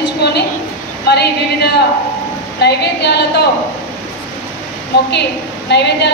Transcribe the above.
మరి వివిధ నైవేద్యాలతో మొక్కి నైవేద్యాలు.